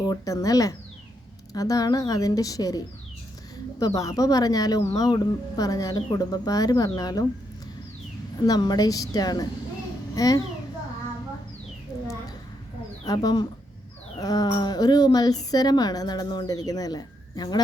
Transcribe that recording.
വോട്ടെന്ന് അല്ലേ? അതാണ് അതിന്റെ ശരി. ഇപ്പോൾ ബാപ്പ പറഞ്ഞാലും ഉമ്മ പറഞ്ഞാലും കുടുംബക്കാർ പറഞ്ഞാലും നമ്മുടെ ഇഷ്ടമാണ്. അപ്പം ഒരു മത്സരമാണ് നടന്നുകൊണ്ടിരിക്കുന്നത് അല്ലേ? ഞങ്ങളുടെ.